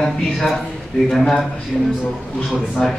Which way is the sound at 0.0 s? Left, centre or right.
Centre.